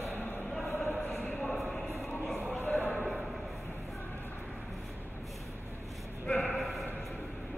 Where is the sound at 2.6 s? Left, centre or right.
Left.